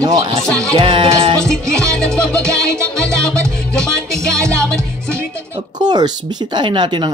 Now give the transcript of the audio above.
Acid Gang. Pasindihan at babagahin ng halaman, diamanteng kaalaman, sulitan. Of course, bisitahin natin ang